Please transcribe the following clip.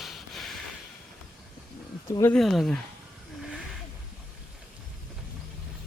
तू कधी आला काय?